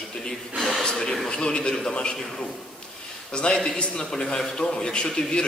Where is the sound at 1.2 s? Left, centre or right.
Centre.